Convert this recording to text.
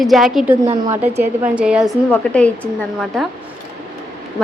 Jacket ఉందన్నమాట, చేతి పని చేయాల్సింది ఒకటే ఇచ్చిందనమాట.